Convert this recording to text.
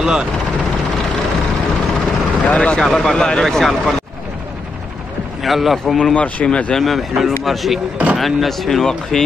يلا تبارك الله عليكم. يلا فم ال marché مازال ما محلول ال marché، مع الناس فين واقفين.